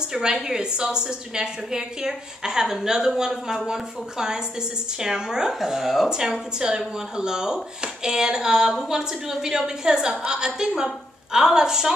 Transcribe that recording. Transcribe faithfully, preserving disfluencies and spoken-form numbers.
Right here at Soul Sister Natural Hair Care. I have another one of my wonderful clients. This is Tamara. Hello. Tamara can tell everyone hello. And uh, we wanted to do a video because I, I think my all I've shown